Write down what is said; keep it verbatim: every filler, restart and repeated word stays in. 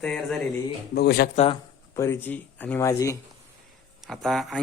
तयार झालेली बघू शकता, परीची आणि माझी. आता.